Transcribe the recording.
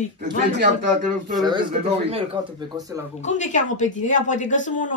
Te ții asta că nu stă de noi. Îl caută pe Costel acum. Cum te cheamă pe tine? Ia, poate găsim un